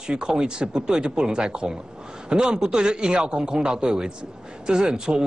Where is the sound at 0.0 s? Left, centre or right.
Centre.